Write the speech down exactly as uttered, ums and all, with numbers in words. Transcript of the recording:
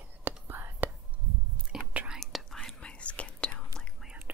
But in trying to find my skin tone, like my under